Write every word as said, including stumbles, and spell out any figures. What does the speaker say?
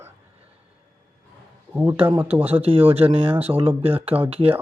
ಊಟ ಮತ್ತು ವಸತಿ ಯೋಜನೆಯ ಸೌಲಭ್ಯಕ್ಕಾಗಿ.